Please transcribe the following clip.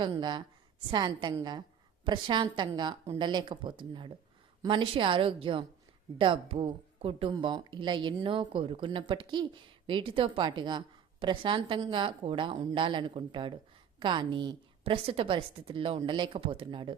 సుఖంగా, శాంతంగా, ప్రశాంతంగా ఉండలేకపోతున్నాడు. మనిషి ఆరోగ్యం, డబ్బు, కుటుంబం ఇలా ఎన్నో కోరుకున్నప్పటికీ వీటితో పాటుగా ప్రశాంతంగా కూడా ఉండాలనుకుంటాడు. కానీ ప్రస్తుత పరిస్థితుల్లో ఉండలేకపోతున్నాడు.